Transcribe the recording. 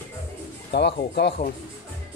Busca abajo, busca abajo.